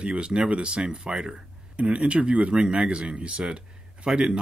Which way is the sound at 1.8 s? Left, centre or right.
Right.